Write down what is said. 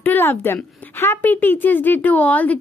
To love them. Happy Teachers Day to all the